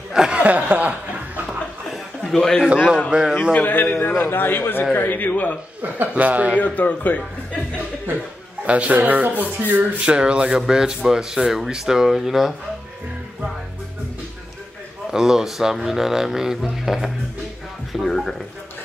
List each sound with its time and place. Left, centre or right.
0.1 s speech: centre
0.4 s speech: right
2.3 s a man's voice: centre
3.1 s speech: centre
3.5 s a man's voice: left
5.8 s speech: right
6.6 s speech: left
8.6 s speech: right
9.9 s speech: centre
15.0 s speech: centre
18.0 s a sound: centre